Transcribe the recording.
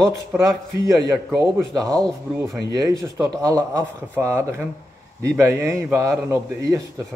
God sprak via Jacobus, de halfbroer van Jezus, tot alle afgevaardigden die bijeen waren op de eerste.